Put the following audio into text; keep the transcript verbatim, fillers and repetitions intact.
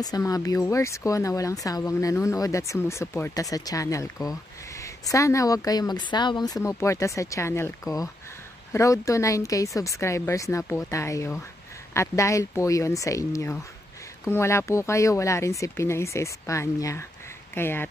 Sa mga viewers ko na walang sawang nanonood at sumusuporta sa channel ko. Sana huwag kayong magsawang sumuporta sa channel ko. Road to nine K subscribers na po tayo. At dahil po yon sa inyo. Kung wala po kayo, wala rin si Pinay sa Espanya. Kaya